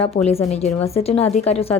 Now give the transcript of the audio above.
Police અને યુનિવર્સિટીના અધિકારીઓ સાથે.